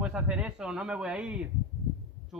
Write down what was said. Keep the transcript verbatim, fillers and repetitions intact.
Puedes hacer eso, no me voy a ir.